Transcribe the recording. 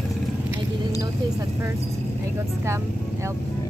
I didn't notice at first. I got scammed. Help.